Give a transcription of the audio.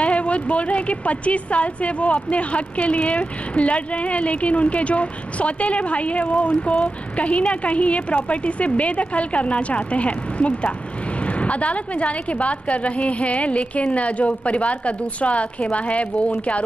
है। वो बोल रहे हैं कि 25 साल से वो अपने हक के लिए लड़ रहे हैं, लेकिन उनके जो सौतेले भाई है वो उनको कहीं ना कहीं ये प्रॉपर्टी से बेदखल करना चाहते हैं। मुग्धा, अदालत में जाने की बात कर रहे हैं, लेकिन जो परिवार का दूसरा खेमा है वो उनके आरोप।